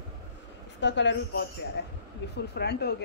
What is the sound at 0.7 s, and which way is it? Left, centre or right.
Speech, left.